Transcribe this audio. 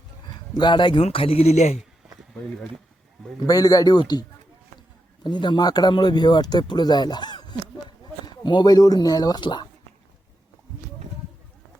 गाडा घेऊन खाली गेलेली आहे. बैलगाडी. बैलगाडी होती, पण इथं माकडामुळे भे वाटतंय पुढे जायला. मोबाईल ओढून न्यायला बसला.